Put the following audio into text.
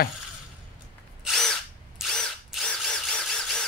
(no speech)